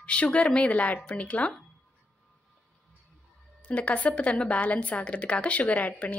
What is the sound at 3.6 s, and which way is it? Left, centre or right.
A woman's voice, left.